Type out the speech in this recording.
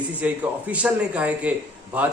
BCCI के official ने कहा है कि भारत।